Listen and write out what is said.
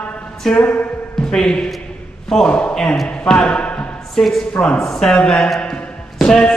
2, 3, 4, and 5, 6, front, 7, chest.